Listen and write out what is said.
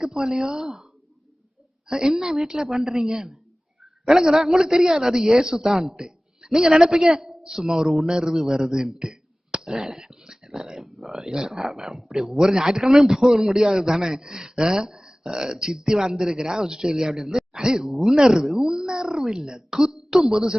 போலையோ, என்ன வீட்டுல பண்றீங்க? விளங்குதா? உங்களுக்கு தெரியாது அது இயேசு தான்ட்டு. நீங்க நினைப்பீங்க சும்மா ஒரு உணர்வு வருதுன்ட்டு. அப்படி ஒவ்வொரு ஞாயிற்றுக்கிழமையும் போக முடியாது தானே. சித்தி வந்திருக்கிறா ஆஸ்திரேலியாவில இருந்து. அதே உணர்வு, உணர்வு இல்லை. குத்தும் போது.